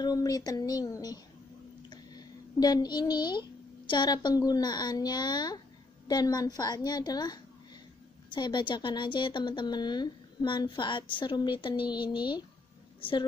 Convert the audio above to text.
Serum lightening nih. Dan ini cara penggunaannya dan manfaatnya adalah, saya bacakan aja ya teman-teman. Manfaat serum lightening ini.